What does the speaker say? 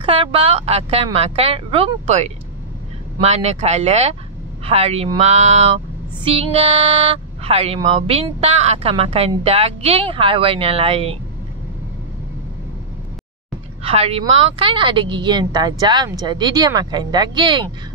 Kerbau akan makan rumput. Manakala harimau, singa, harimau bintang akan makan daging haiwan yang lain. Harimau kan ada gigi yang tajam, jadi dia makan daging.